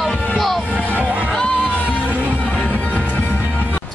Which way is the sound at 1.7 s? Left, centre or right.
Left.